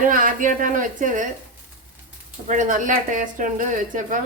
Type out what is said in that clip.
ആദ്യമായിട്ടാണ് വെച്ചത്. അപ്പോഴും നല്ല ടേസ്റ്റ് ഉണ്ട് വെച്ചപ്പം.